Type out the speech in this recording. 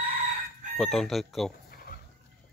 Puas tau nthawv kaus.